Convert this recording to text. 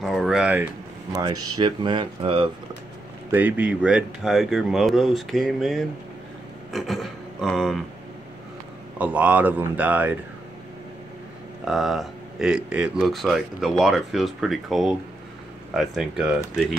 Alright, my shipment of baby red tiger motos came in. A lot of them died. It looks like the water feels pretty cold. I think the heat.